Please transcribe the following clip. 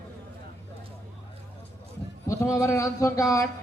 প্রথম ওভারে রান সংখ্যা 8।